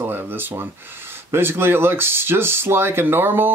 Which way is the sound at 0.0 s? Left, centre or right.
Right.